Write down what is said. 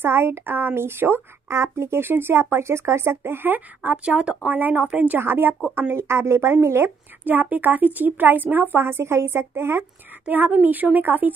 Site Meesho application से आप purchase कर सकते हैं। आप चाहो तो ऑनलाइन ऑफलाइन जहाँ भी आपको अवेलेबल मिले, जहाँ पे काफ़ी चीप प्राइस में आप वहाँ से ख़रीद सकते हैं। तो यहाँ पे मीशो में काफ़ी।